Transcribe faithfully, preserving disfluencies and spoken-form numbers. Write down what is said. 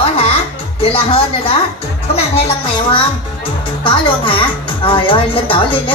Có hả? Vậy là hên rồi đó. Có mang theo lông mèo không? Có luôn hả? Trời ơi, lên đổi đi.